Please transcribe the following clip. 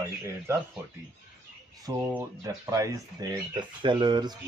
5 8s are 40. So the price that the sellers